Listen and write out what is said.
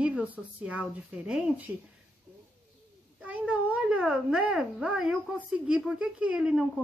Nível social diferente, ainda olha, né? Ah, eu consegui, por que que ele não